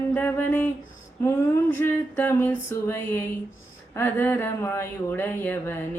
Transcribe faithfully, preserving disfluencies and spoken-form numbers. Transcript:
கண்டவனே, மூன்று தமிழ் சுவையை அதரமாயுடையவனே.